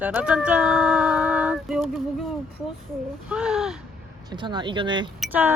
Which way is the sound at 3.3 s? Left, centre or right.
Centre.